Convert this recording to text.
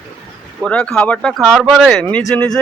ওরা খাবারটা খাওয়ার পরে নিজে নিজে।